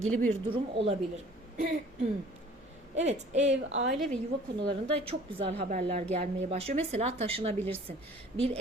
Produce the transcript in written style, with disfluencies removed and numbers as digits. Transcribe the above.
Bir durum olabilir. Evet, ev, aile ve yuva konularında çok güzel haberler gelmeye başlıyor. Mesela taşınabilirsin. Bir